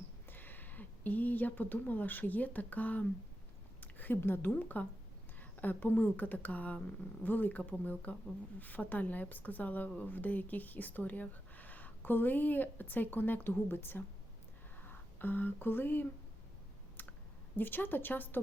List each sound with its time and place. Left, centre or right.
0.3 s speech: left
3.8 s a sound: left
4.2 s a woman's voice: left
4.6 s speech: left
17.0 s clicking: left
17.6 s a woman's voice: left